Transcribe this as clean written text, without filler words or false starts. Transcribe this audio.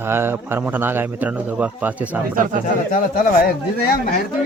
हा फार मोठा नाग आहे मित्रांनो, जवळपास 5 ते 6 फुटापर्यंत. चला चला बाहेर.